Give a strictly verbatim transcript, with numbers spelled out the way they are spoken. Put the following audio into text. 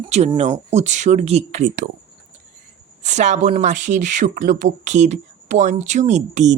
জন্য উৎসর্গীকৃত। শ্রাবণ মাসের শুক্লপক্ষের পঞ্চমীর দিন।